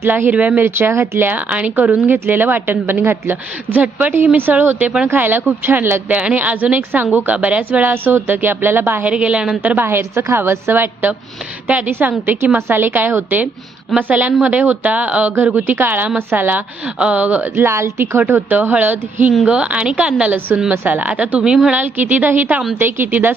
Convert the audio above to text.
हिरव्या मिरच्या घातल्या आणि करून घेतलेलं वाटण पण घातलं. झटपट ही मिसळ होते, पण खायला खूप छान लागते. आणि अजून एक सांगू का, बऱ्याच वेळा असं होतं की आपल्याला बाहेर गेल्यानंतर बाहेरचं खावंसं वाटतं. त्याआधी सांगते की मसाले काय होते. मसाल्यांमध्ये होता घरगुती काळा मसाला, लाल तिखट होतं, हळद, हिंग आणि कांदा लसूण मसाला. आता तुम्ही म्हणाल कितीदा ही थांबते, कितीदा.